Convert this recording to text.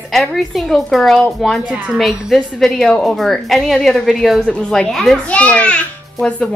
Every single girl wanted to make this video over any of the other videos. It was like this toy was the